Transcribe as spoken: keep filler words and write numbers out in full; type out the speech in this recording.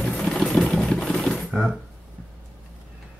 Yeah.